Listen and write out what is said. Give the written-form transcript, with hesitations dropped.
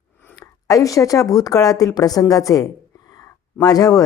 आयुष्याच्या भूतकाळातील प्रसंगाचे माझ्यावर.